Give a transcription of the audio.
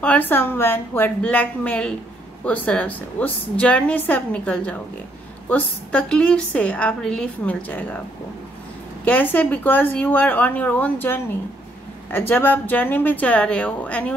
Or someone who had blackmailed, उस तरह से उस जर्नी से आप निकल जाओगे, उस तकलीफ से आप रिलीफ मिल जाएगा आपको। कैसे? Because you are on your own journey. जब आप जर्नी में जा रहे हो एंड you